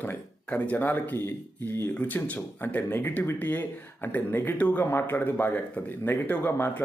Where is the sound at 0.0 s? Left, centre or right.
Left.